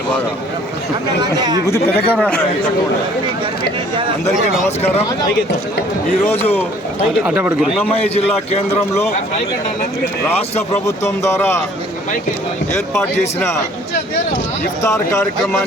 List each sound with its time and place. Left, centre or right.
1.2 s speech: centre
1.6 s a man's voice: centre
6.2 s a man's voice: centre
7.3 s speech: centre
7.9 s a man's voice: left
10.8 s a man's voice: centre
14.8 s a man's voice: centre